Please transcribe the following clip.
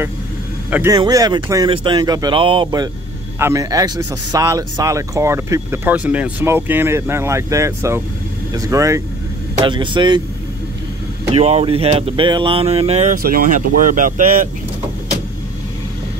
Again, we haven't cleaned this thing up at all, but I mean, actually, it's a solid, solid car. The person didn't smoke in it, nothing like that. So it's great. As you can see, you already have the bed liner in there, so you don't have to worry about that.